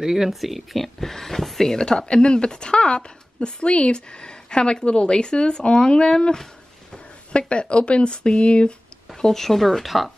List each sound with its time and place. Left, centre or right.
0.0 s speech: centre
0.8 s speech: centre
1.7 s speech: left
7.3 s speech: left
9.2 s speech: centre